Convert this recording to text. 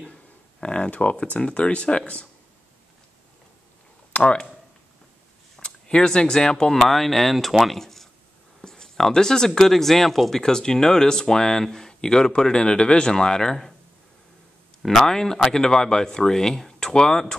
And 12 fits into 36. All right. Here's an example, 9 and 20. Now this is a good example because you notice when you go to put it in a division ladder, 9 I can divide by 3, 20